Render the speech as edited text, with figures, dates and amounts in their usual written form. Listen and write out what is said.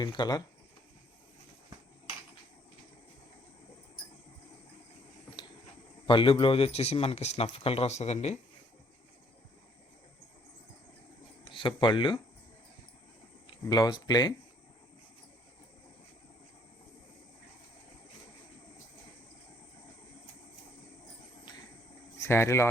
Green colour. పళ్ళు blouse వచ్చేసి మనకి స్నఫ్ కలర్ వస్తుందండి. సో పళ్ళు, బ్లౌజ్ ప్లెయిన్. శారీ.